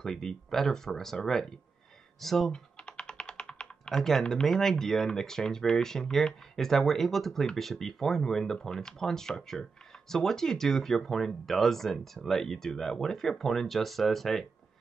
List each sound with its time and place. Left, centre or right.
0.0 s speech: centre
2.5 s typing: centre
3.9 s speech: centre